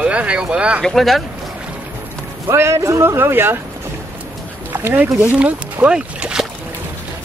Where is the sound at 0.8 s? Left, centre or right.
Centre.